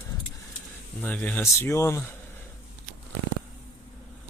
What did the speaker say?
Навігасьйон.